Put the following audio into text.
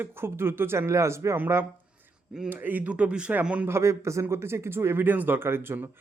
খুব দ্রুত চ্যানেলে আসবে। আমরা এই দুটো বিষয় এমনভাবে প্রেজেন্ট করতে চাই, কিছু এভিডেন্স দরকারের জন্য।